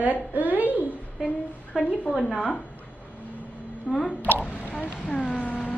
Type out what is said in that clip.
เอ้ย เป็นคนญี่ปุ่นเนาะ หืม ภาษา